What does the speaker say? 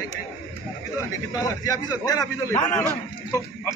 આપી દો, લેખિતમાં અરજી આપી દો, અત્યારે આપી દો. ના, ના, ના.